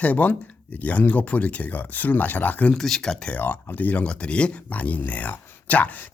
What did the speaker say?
세 번 연거푸 이렇게 술을 마셔라 그런 뜻 같아요. 아무튼 이런 것들이 많이 있네요. 자.